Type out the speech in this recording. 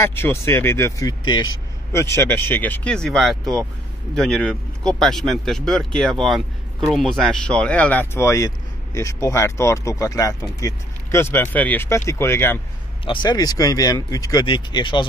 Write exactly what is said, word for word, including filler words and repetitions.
Hátsó szélvédő fűtés, ötsebességes kéziváltó, gyönyörű kopásmentes bőrkéje van, krómozással ellátva itt, és pohár tartókat látunk itt. Közben Feri és Peti kollégám a szervizkönyvén ügyködik, és azon.